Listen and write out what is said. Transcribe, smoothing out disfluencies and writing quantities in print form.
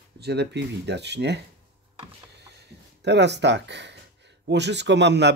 Będzie lepiej widać, nie? Teraz tak. Łożysko mam na